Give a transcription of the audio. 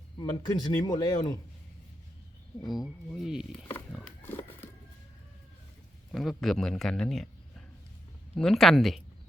มันขึ้นสนิมหมดแล้วนุ่ง โอ้ย มันก็เกือบเหมือนกันนะเนี่ย เหมือนกันดิ